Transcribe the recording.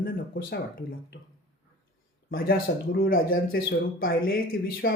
नकोसा वाटू लागतो. माझ्या सद्गुरू राजांचे स्वरूप पाहिले की विश्वा.